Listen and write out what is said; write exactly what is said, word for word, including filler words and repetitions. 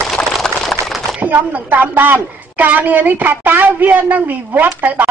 ខ្ញុំនឹងតាមដានការងារនេះថាតើវានឹងវិវត្តទៅដល់